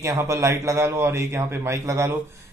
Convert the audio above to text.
यहाँ पर लाइट लगा लो और एक यहाँ पे माइक लगा लो।